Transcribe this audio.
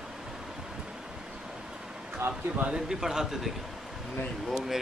आपके वालिद भी पढ़ाते थे क्या? नहीं, वो मेरे।